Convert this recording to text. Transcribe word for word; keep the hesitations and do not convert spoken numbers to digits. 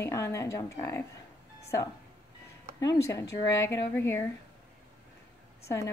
On that jump drive. So now I'm just gonna drag it over here so I know.